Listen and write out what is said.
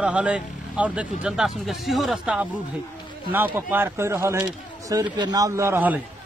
रहल है। और देखियौ जनता सुन के सेहो रास्ता अवरुद्ध है, नाव पर पार कर रहल है, 100 रुपये नाव लऽ रहल है।